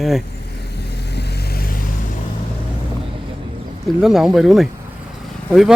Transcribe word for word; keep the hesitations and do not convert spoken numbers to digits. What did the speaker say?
ഇല്ലെന്നാ അവൻ വരുമെന്നേ. അതിപ്പോൾ.